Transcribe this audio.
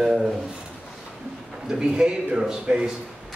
The behavior of space.